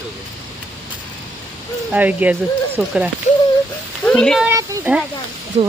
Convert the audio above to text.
આવી ગયા છે છોકરા. હે? જો.